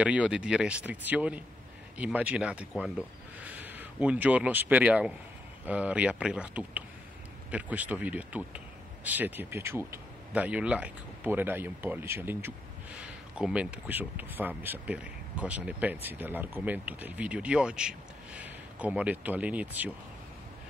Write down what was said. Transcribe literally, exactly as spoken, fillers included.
Periodi di restrizioni, immaginate quando un giorno, speriamo, eh, riaprirà tutto. Per questo video è tutto. Se ti è piaciuto dai un like oppure dai un pollice all'ingiù, commenta qui sotto, fammi sapere cosa ne pensi dell'argomento del video di oggi. Come ho detto all'inizio,